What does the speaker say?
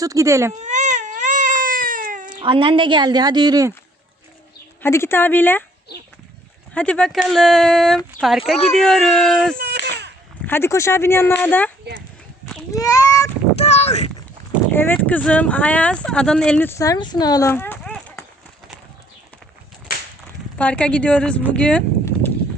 Tut gidelim. Annen de geldi. Hadi yürüyün. Hadi git abiyle. Hadi bakalım. Parka gidiyoruz. Hadi koş abinin yanına da. Evet kızım. Ayaz, Adanın elini tutar mısın oğlum? Parka gidiyoruz bugün.